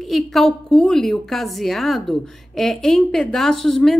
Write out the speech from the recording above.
E calcule o caseado em pedaços menores.